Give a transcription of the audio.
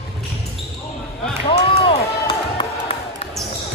Let's go!